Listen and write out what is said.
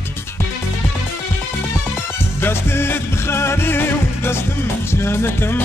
دەستت بخانی و دەستم جیانەکەم.